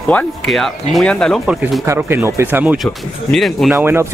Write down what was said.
Cual queda muy andalón porque es un carro que no pesa mucho. Miren, una buena opción.